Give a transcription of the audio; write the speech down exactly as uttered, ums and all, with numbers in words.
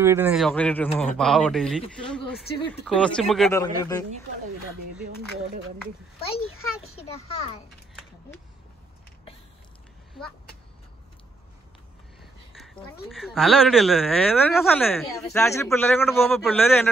വീട്ടിൽ നിന്ന് ചോക്ലേറ്റ് കിട്ടുന്നു പാവം. ഡെയിലി കോസ്റ്റ്യൂം ഒക്കെ ഇട്ട് ഇറങ്ങിയിട്ട്. Why you hide the heart? What? നല്ല പരിപാടിയല്ലേ? ഏതൊരു രസമല്ലേ? രാത്രി പിള്ളേരെ കൊണ്ട് പോകുമ്പോ പിള്ളേര് എന്റെ.